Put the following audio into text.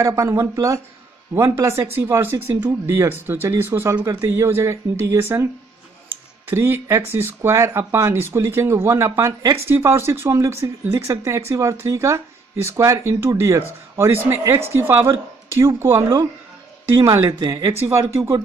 Upon 1 plus 1 plus x की power 6 into d x। तो चलिए इसको सॉल्व करते हैं। ये हो जाएगा integration 3x square अपान, इसको लिखेंगे 1 अपान एक्स की पावर 6 को हम लिख सकते हैं एक्स की पावर 3 का square into D x, और इसमें एक्स की पावर क्यूब को हम लोग टी मान लेते हैं, एक्स की पावर क्यूब को।